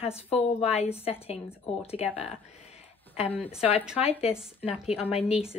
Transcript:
Has 4 rise settings altogether. So I've tried this nappy on my niece.